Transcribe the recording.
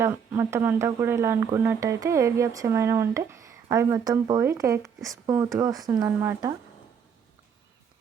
మొత్తం అంతా కూడా ఇలా అనుకున్నట్టయితే ఎయిర్ గ్యాప్స్ ఏమైనా ఉంటే అవి మొత్తం పోయి కేక్ స్మూత్గా వస్తుందన్నమాట.